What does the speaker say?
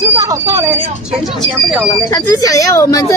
知道好到了，前进前不了了嘞。他只想要我们这。